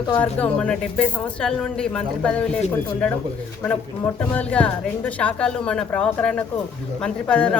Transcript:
వర్గం మన 70 సంవత్సరాల నుండి మంత్రి పదవి లేకుండా ఉండడం, మన మొట్టమొదటిగా 2 శాఖలు మన ప్రభాకరన్నకు మంత్రి పదవి.